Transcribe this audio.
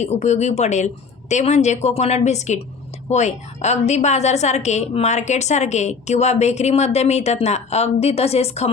उपयोगी पडेल, ते म्हणजे कोकोनट बिस्किट. होय, अगदी बाजारसारखे, मार्केटसारखे किंवा बेकरीमध्ये मिळतात ना, अगदी तसेच.